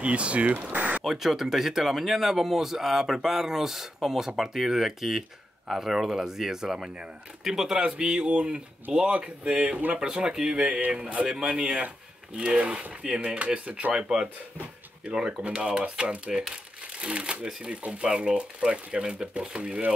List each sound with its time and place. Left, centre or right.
0.0 s speech: right
0.7 s a sound: right
1.0 s speech: centre
7.8 s speech: right
9.9 s speech: centre
13.9 s speech: centre